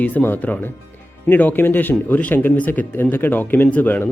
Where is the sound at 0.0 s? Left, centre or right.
Centre.